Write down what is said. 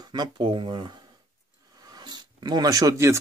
На полную. Ну, насчет детских.